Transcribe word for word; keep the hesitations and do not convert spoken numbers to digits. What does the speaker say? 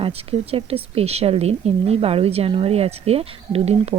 আজকে হচ্ছে একটা স্পেশাল দিন, এমনি বারোই জানুয়ারি আজকে দুদিন পর।